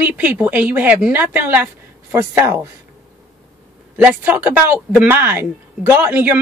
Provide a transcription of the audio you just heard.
People and you have nothing left for self. Let's talk about the mind, God in your